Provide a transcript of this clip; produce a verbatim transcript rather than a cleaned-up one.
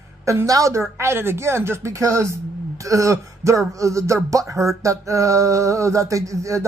And now they're at it again just because uh, they're, they're butthurt that, uh, that they... Uh,